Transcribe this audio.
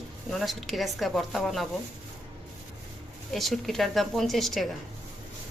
নোনা শুটকির আজকে ভর্তা বানাবো। এই শুটকিটার দাম 50 টাকা।